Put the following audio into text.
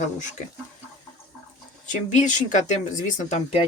Галушки. Чим більшенька, тим, звісно, там 5.